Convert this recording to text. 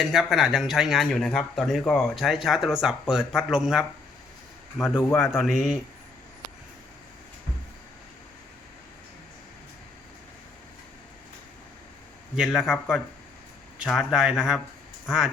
ครับขนาดยังใช้งานอยู่นะครับ ตอนนี้ก็ใช้ชาร์จโทรศัพท์เปิดพัดลมครับ มาดูว่าตอนนี้ เย็นแล้วครับก็ ชาร์จได้นะครับ